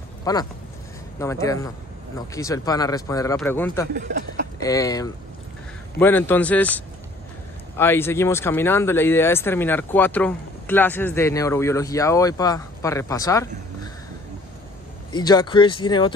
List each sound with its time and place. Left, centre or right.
0.2 s speech: centre
3.9 s speech: right
4.6 s a man's voice: centre
15.1 s speech: centre